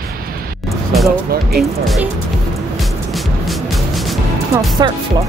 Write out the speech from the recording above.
So what floor? 8th floor, right? No, third floor.